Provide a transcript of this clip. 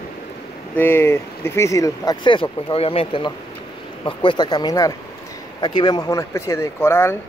De difícil acceso, pues obviamente no nos cuesta caminar. Aquí vemos una especie de coral.